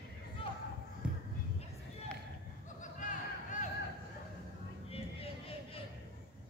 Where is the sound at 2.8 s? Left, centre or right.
Left.